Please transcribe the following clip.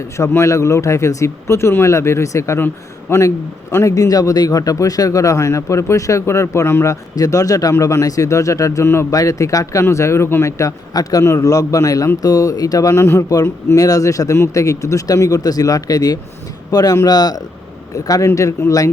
সব ময়লাগুলো উঠাই ফেলছি। প্রচুর ময়লা বের হয়েছে, কারণ অনেক অনেক দিন যাবত এই ঘরটা পরিষ্কার করা হয় না। পরে পরিষ্কার করার পর আমরা যে দরজাটা আমরা বানাইছি, ওই দরজাটার জন্য বাইরে থেকে আটকানো যায় ওরকম একটা আটকানোর লক বানাইলাম। তো এটা বানানোর পর মেরাজের সাথে মুক্তাকে একটু দুষ্টামি করতেছিল আটকাই দিয়ে। পরে আমরা কারেন্টের লাইন।